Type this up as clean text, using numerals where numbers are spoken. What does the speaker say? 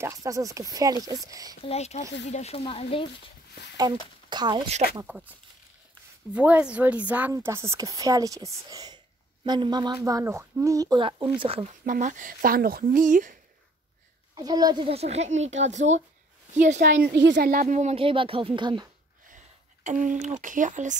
das, dass es gefährlich ist? Vielleicht hat sie das schon mal erlebt. Karl, stopp mal kurz. Woher soll die sagen, dass es gefährlich ist? Meine Mama war noch nie, oder unsere Mama war noch nie. Alter Leute, das erschreckt mich gerade so. Hier ist ein Laden, wo man Gräber kaufen kann. Okay, alles.